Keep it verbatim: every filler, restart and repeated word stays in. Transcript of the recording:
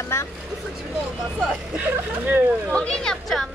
Bu saçımda olmaz. Bugün yapacağım.